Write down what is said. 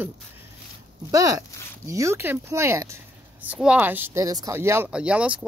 But you can plant squash that is called yellow squash.